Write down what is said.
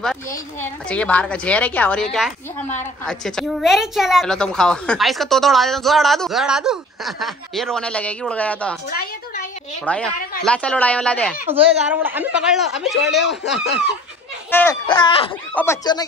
यही। अच्छा ये बाहर का झेर है क्या? और ये क्या है? ये हमारा। अच्छा चलो तुम खाओ। भाई इसका तोता उड़ा देता हूँ, उड़ा दूं, उड़ा दूं। ये रोने लगेगी, उड़ गया तो। उड़ाइए तो उड़ाइए, उड़ाइए ला चल उड़ाइए ला दे। जोए जा रहा हूँ, अभी पकड़ लो, अभी छोड़ दे। और बच्चों ने।